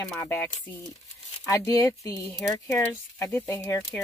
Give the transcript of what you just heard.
In my back seat. I did the hair care.